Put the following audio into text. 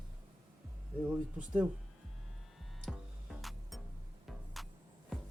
Я його відпустив.